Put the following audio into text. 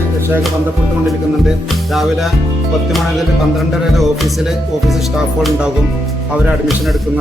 രക്ഷിതാക്കൾ ബന്ധപ്പെട്ടുകൊണ്ടിരിക്കുന്നുണ്ട്. രാവിലെ 10 മണി മുതൽ 12:30 വരെ ഓഫീസിൽ സ്റ്റാഫുകൾ ഉണ്ടാകും. അവർ അഡ്മിഷൻ എടുക്കുന്ന.